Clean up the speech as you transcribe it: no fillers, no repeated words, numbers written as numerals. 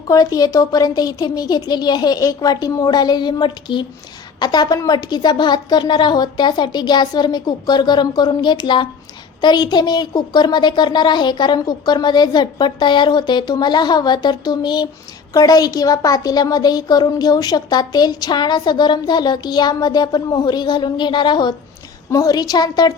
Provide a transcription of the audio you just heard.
उकळतीये तोपर्यंत इथे मी घेतलेली आहे एक वाटी मोड आलेली मटकी. आता आपण मटकीचा भात करणार आहोत. त्यासाठी गॅसवर मी कुकर गरम करून घेतला. तर इथे मी कुकरमध्ये करणार आहे, कारण कुकरमध्ये झटपट तयार होते. तुम्हाला हवं तर तुम्ही कढई किंवा पातेल्यामध्येही करून घेऊ शकता. तेल छान असं गरम झालं की यामध्ये आपण मोहरी घालून घेणार आहोत. मोहरी छान.